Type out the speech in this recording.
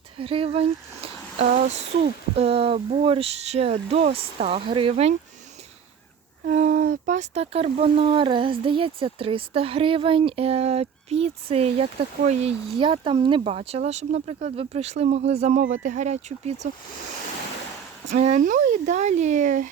Гривень. Суп, борщ до 100 гривень. Паста карбонара, здається, 300 гривень. Піци, як такої, я там не бачила, щоб, наприклад, ви прийшли, могли замовити гарячу піцу. Ну і далі.